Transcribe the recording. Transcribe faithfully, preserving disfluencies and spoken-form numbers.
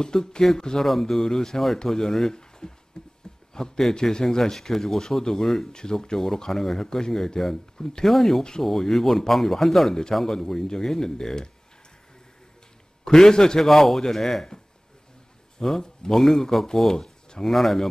어떻게 그 사람들의 생활터전을 확대 재생산시켜주고 소득을 지속적으로 가능하게 할 것인가에 대한 그런 대안이 없어. 일본 방류를 한다는데 장관도 그걸 인정했는데. 그래서 제가 오전에 어? 먹는 것 갖고 장난하면.